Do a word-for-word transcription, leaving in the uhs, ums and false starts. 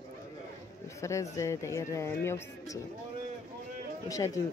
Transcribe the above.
ال fraise داير مية وستين. واش غادي.